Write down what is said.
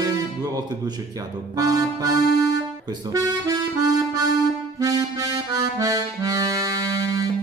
Due volte due cerchiato, pa, pa, questo.